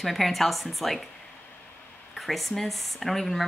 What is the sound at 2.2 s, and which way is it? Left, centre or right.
Speech, centre.